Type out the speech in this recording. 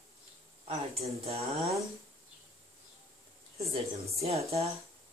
Ardından kızdırdığımız yağda.